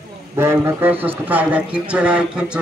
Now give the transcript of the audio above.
Ball na cross ko phai da kim chelai.